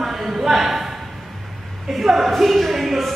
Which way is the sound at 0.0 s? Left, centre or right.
Centre.